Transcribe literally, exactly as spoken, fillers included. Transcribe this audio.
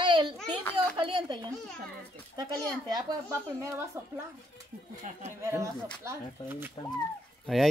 ¿El tibio o caliente ya? Caliente. Está caliente. Ah, pues va primero va a soplar. Primero va a soplar. Ah, por ahí están, ¿no? Allá.